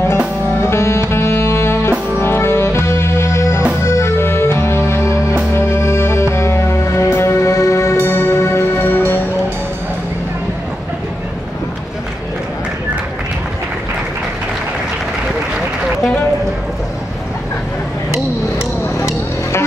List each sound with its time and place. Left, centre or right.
0.6 s music: left
8.8 s music: left